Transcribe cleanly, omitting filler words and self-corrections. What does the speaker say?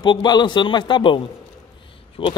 Pouco balançando, mas tá bom. Deixa eu colocar.